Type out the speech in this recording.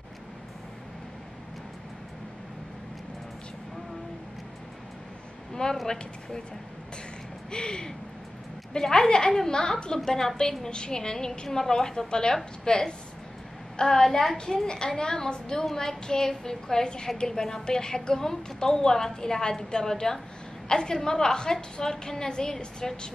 مرة كتكوتة. بالعادة أنا ما أطلب بناطيل من شي إن، يمكن مرة واحدة طلبت بس، لكن أنا مصدومة كيف ال quality حق البناطيل حقهم تطورت إلى هذه الدرجة. أذكر مرة أخذت وصار كأنه زي ال stretch.